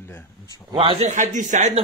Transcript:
الله ان شاء الله. وعايزين حد يساعدنا.